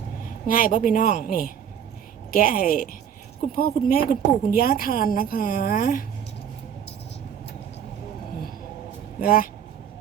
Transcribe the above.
ง่ายป่ะพี่น้องนี่ แกะให้คุณพ่อคุณแม่คุณปู่คุณย่าทานนะคะ นะ